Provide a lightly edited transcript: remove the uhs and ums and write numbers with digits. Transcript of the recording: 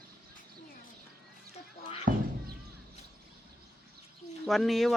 วันนี้